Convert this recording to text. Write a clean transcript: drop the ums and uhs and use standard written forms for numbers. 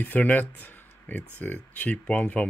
Ethernet. It's a cheap one from